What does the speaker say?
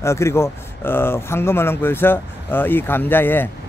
그리고 황금을 농법에서 이 감자에